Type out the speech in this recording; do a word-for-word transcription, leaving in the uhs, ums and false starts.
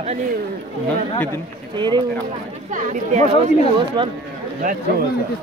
अनि धेरै विद्या होस् होस् भन्।